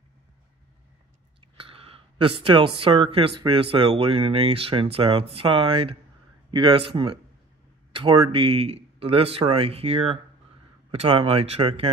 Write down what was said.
The Steel Circus, because the illuminations outside. You guys can toward this right here, which I might check out.